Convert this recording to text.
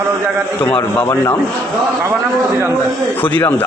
ভালো জায়গা। তোমার বাবার নাম? বাবার নাম ক্ষুদিরাম দাস। ক্ষুদিরাম দাস।